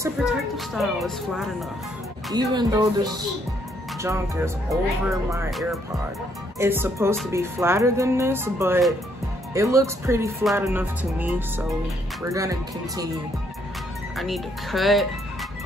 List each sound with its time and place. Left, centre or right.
0.2 s speech: centre
2.3 s speech: centre
14.1 s speech: centre